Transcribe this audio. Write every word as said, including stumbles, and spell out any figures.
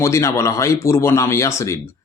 Medina বলা হয়, পূর্ব নাম ইয়াসরিব।